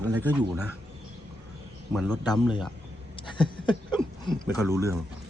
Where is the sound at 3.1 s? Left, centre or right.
Centre.